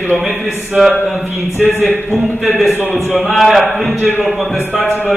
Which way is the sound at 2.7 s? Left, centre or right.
Left.